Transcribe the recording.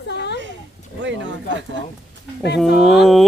โอ้โห